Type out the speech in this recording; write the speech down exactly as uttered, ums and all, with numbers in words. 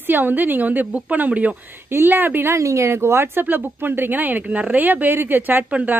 ஈஸியாக வந்து நீங்கள் வந்து புக் பண்ண முடியும். இல்லை அப்படின்னா நீங்கள் எனக்கு வாட்ஸ்அப்பில் புக் பண்ணுறீங்கன்னா எனக்கு நிறைய பேருக்கு சேட் பண்ணுறாங்க.